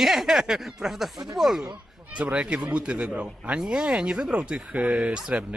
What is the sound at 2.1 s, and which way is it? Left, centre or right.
A man's voice, right.